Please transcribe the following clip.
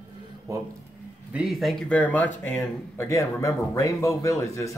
Well, V, thank you very much. And again, remember Rainbow Village this